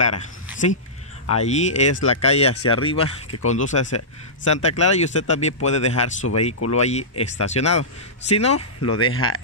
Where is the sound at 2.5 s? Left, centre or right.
Left.